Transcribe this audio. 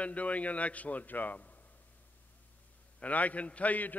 Been doing an excellent job. And I can tell you